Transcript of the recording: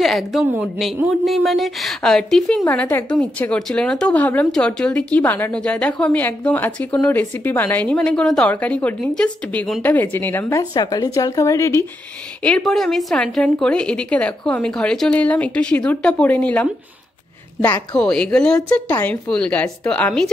একদম মুড নেই, মুড নেই মানে টিফিন বানাতে একদম ইচ্ছে করছিল না। তো ভাবলাম চটজলদি কি বানানো যায়। দেখো আমি একদম আজকে কোনো রেসিপি বানাইনি, মানে কোনো তরকারি করিনি, জাস্ট বেগুনটা ভেজে নিলাম, ব্যাস সকালে জলখাবার রেডি। এরপরে আমি স্নান টান করে এদিকে দেখো আমি ঘরে চলে এলাম, একটু সিঁদুরটা পরে নিলাম। দেখো এগুলো হচ্ছে টাইম ফুল গাছ। তো আমি